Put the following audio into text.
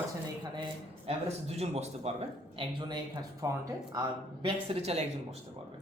পাচ্ছেন এখানে অ্যাভারেজ দুজন বসতে পারবে, একজন এখানে ফ্রন্টে আর ব্যাক সাইডে চাইলে একজন বসতে পারবে।